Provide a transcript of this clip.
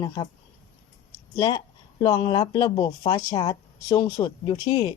นะครับ และรองรับระบบ fast charge สูงสุดอยู่ที่